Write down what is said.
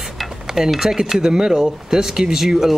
And you take it to the middle, this gives you a